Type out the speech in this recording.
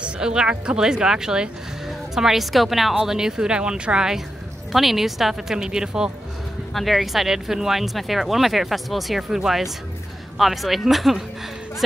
A couple days ago, actually. So I'm already scoping out all the new food I want to try. Plenty of new stuff. It's gonna be beautiful. I'm very excited. Food and Wine's my favorite, one of my favorite festivals here, food-wise, obviously.